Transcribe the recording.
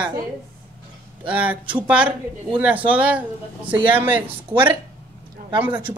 A chupar una soda. Se llama Squirt. Vamos a chupar.